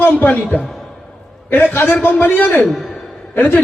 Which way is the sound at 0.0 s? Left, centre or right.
Left.